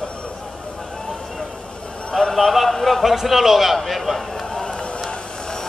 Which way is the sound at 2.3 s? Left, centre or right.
Centre.